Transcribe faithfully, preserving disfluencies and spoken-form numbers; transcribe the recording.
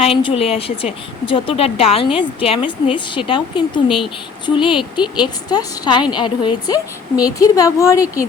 Shine চলে এসেছে। যতটা ডালনেস, ড্যামেজনেস সেটাও কিন্তু নেই। চুলে একটি extra shine add হয়েছে মেথির ব্যবহারে। কিন্তু।